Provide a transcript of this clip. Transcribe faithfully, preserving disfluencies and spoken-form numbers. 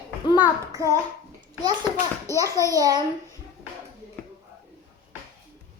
Mapkę. Ja sobie, ja sobie jem.